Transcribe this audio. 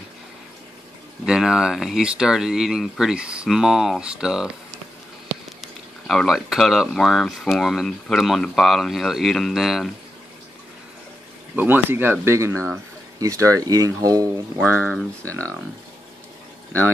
Then he started eating pretty small stuff. I would like cut up worms for him and put them on the bottom. He'll eat them then. But once he got big enough, he started eating whole worms, and now